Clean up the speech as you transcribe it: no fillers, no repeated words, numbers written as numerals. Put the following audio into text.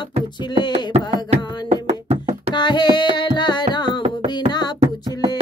पूछले बगान में, काहे अला राम बिना पूछले।